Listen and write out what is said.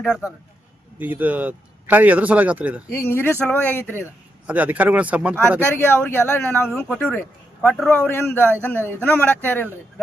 ಅಡ್ಡಾಡ್ತಾರೆ. ಇದು ಎದ್ರ ಸಲುವಾಗಿ ಆತ್ರಿ ಇದು? ಈಗ ನೀರಿನ ಸಲುವಾಗಿ ಆಗೈತ್ರಿ ಇದು. ಅದೇ ಅಧಿಕಾರಿಗಳ ಸಂಬಂಧ ಅಧಿಕಾರಿಗೆ ಅವ್ರಿಗೆಲ್ಲ ನಾವು ಇವ್ನು ಕೊಟ್ಟಿವ್ರಿ. ಕೊಟ್ಟರು ಅವ್ರು ಏನು ಇದನ್ನ ಮಾಡಕ್ ತಯಾರಿಲ್ರಿ.